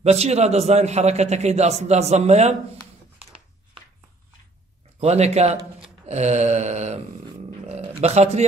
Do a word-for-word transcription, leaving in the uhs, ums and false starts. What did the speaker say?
بەچی ڕادەزانین حەرەکەتەکەی دە ئەسڵدا زەمەیە؟ وانێکە بەخاتری.